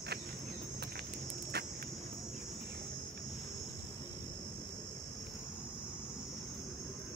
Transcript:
(no speech)